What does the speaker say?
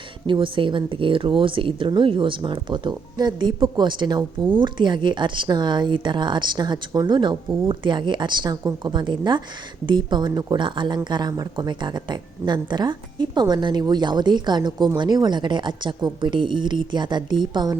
ನೀವು ಸೇವಂತಿಗೆ, ರೋಸ್ ಇದ್ರೂ ಯೂಸ್ ಮಾಡ್ಬೋದು. ಇನ್ನು ದೀಪಕ್ಕೂ ಅಷ್ಟೇ, ನಾವು ಪೂರ್ತಿಯಾಗಿ ಅರಿಶಿನ, ಈ ಥರ ಅರಿಶಿನ ಹಚ್ಕೊಂಡು ನಾವು ಪೂರ್ತಿಯಾಗಿ ಅರಿಶಿನ ಕುಂಕುಮದಿಂದ ದೀಪವನ್ನು ಕೂಡ ಅಲಂಕಾರ ಮಾಡ್ಕೊಬೇಕಾಗತ್ತೆ. ನಂತರ ದೀಪವನ್ನು ನೀವು ಯಾವುದೇ ಕಾರಣಕ್ಕೂ ಮನೆ ಒಳಗಡೆ ಹಚ್ಚಕ್ಕೆ ಹೋಗ್ಬಿಡಿ. ಈ ರೀತಿಯಾದ ದೀಪವನ್ನು.